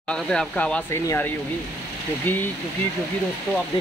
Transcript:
स्वागत है आपका। आवाज़ सही नहीं आ रही होगी क्योंकि दोस्तों आप देख।